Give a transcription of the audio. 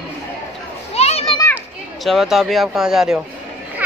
चलो तो अभी आप कहाँ जा रहे हो?